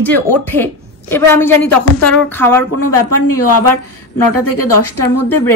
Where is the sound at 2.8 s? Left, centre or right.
Left.